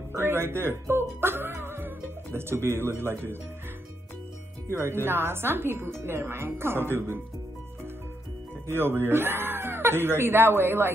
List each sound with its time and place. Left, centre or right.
0.2 s speech: right
4.8 s a woman's voice: right
8.6 s speech: right